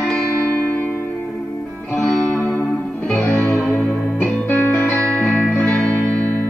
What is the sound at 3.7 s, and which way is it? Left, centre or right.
Music, left.